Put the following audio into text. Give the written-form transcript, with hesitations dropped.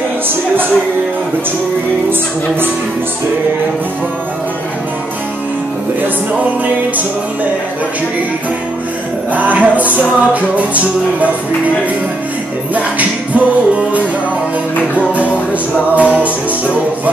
Is in between spaces there. There's no need to medicate. I have succumbed to my fear, and I keep holding on. The world is lost and so far.